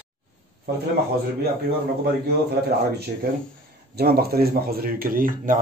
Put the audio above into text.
Felfele me hazir bûye, em pê werin ku berî felafel erebî çêkin. Cem me bexterêz me hazirî kirî.